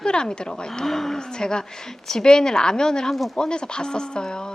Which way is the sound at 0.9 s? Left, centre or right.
Centre.